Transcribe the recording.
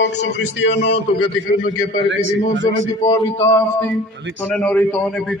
Χριστιανών, των κατοικούντων και παρεπιδημών των αντιπόλη ταύτη, των ενοριτών επί.